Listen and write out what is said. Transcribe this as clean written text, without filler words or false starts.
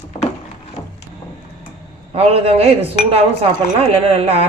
அவ்வளோதாங்க. இது சூடாகவும் சாப்பிட்லாம், இல்லைன்னா நல்லா.